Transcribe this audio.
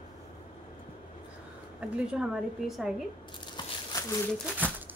अगली जो हमारी पीस आएगी ये देखिए।